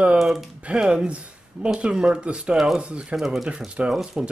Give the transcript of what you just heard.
pens, most of them aren't the style. This is kind of a different style. This one's